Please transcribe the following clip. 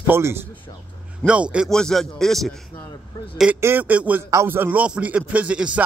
Police. No, it was a listen. That's not a prison. It was. I was unlawfully imprisoned inside.